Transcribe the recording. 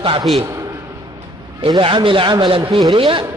فيه. إذا عمل عملا فيه رياء.